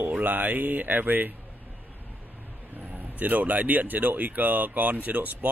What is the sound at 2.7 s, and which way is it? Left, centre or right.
Speech, right.